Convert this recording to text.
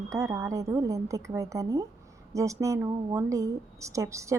అంతా రాలేదు, length ఎక్కువైతని. Just నేను ఓన్లీ స్టెప్స్.